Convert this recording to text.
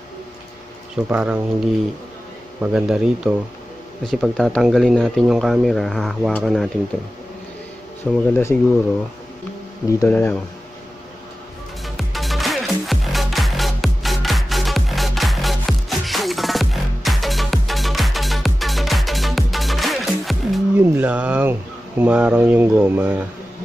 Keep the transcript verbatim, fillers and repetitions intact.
So parang hindi maganda rito kasi pag tatanggalin natin yung camera, hahawakan natin to. So maganda siguro dito na lang. Yun lang, humarang yung goma.